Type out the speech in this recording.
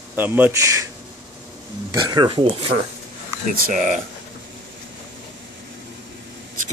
A much better woofer. It's